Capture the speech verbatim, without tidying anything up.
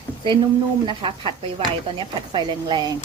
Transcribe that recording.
เส้นนุ่มๆนะคะ ผัดไวๆตอนนี้ผัดไฟแรงๆ